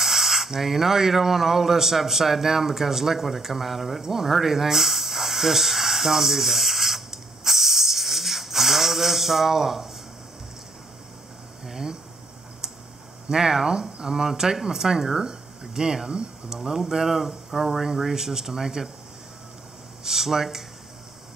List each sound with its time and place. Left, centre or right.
0.0 s speech: centre
4.0 s a sound: centre
11.6 s speech: centre
13.3 s speech: centre
16.4 s speech: centre
18.1 s speech: centre
20.0 s a sound: centre